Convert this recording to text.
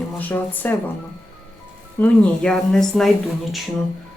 Може, оце воно? Ну ні, я не знайду нічну.